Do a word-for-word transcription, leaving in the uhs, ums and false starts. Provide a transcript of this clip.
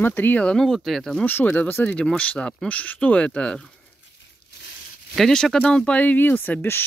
Смотрела, ну вот это, ну что это, посмотрите масштаб, ну что это? Конечно, когда он появился, без